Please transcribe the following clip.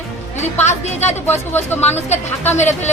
যদি পাশ দিয়ে যায় তো বয়স্ক বয়স্ক মানুষকে ধাক্কা মেরে ফেলে।